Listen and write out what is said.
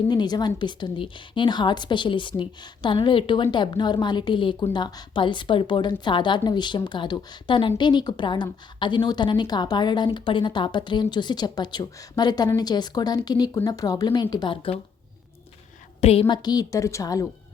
నిజం అనిపిస్తుంది. నేను హార్ట్ స్పెషలిస్ట్ని. తనలో ఎటువంటి అబ్నార్మాలిటీ లేకుండా పల్స్ పడిపోవడం సాధారణ విషయం కాదు. తనంటే నీకు ప్రాణం. అది నువ్వు తనని కాపాడడానికి పడిన తాపత్రయం చూసి చెప్పచ్చు. మరి తనని చేసుకోవడానికి నీకున్న ప్రాబ్లం ఏంటి భార్గవ్? ప్రేమకి ఇద్దరు చాలు.